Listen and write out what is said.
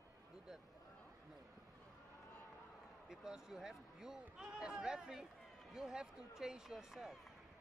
Do that. No. Because you as referee, you have to change yourself.